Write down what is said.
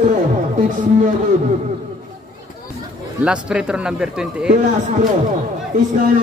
It's no good. Last free throw number 28. Last throw is 9.